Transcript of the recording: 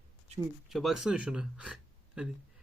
Çünkü ya baksana şuna. Hani.